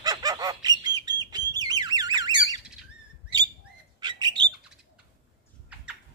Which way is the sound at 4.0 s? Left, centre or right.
Centre.